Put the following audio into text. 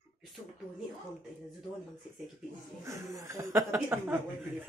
Suhto neh khom te le ju don lang seh seh kipe ni ka bit lo ahi.